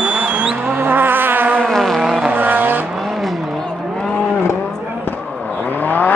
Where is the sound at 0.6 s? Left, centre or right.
Right.